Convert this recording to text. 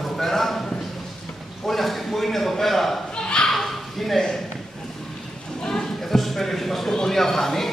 Εδώ πέρα. Όλοι αυτοί που είναι εδώ πέρα είναι εδώ στην περιοχή μας πιο πολλοί Αφγανοί.